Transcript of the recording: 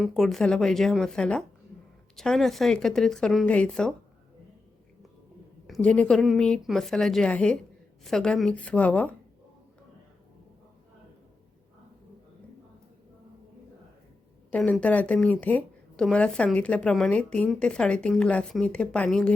Coat झाला पाहिजे हा मसाला. छान असा एकत्रित करून घ्यायचं, जेणेकरून मीठ मसाला जे आहे सगळा मिक्स व्हावा. त्यानंतर आता मी इथे तुम्हाला सांगितल्याप्रमाणे 3 ते 3.5 ग्लास मी इथे पाणी.